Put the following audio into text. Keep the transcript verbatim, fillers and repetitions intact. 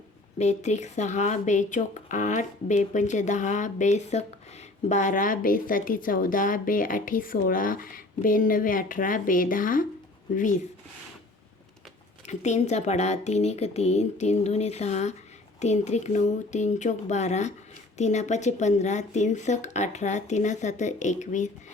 बे त्रिक सहा, बे चौक आठ, बे पंच दहा, बे सक बारा, बे साती चौदा, बे आठी सोळा, बे नव्वे अठरा, बे दहा वीस. तीनचा पाढा तीन एक तीन, तीन दुने सहा, तीन त्रिक नऊ, तीन चौक बारा, तीना पाचे पंधरा, तीन सक अठरा, तीना सात एकवीस.